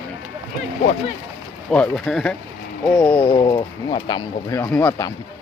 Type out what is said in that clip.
โอ้ย โอ้ย โอ้ งัวต่ำครับพี่น้อง งัวต่ำ